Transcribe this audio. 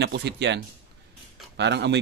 Na pusit yan. Parang amoy.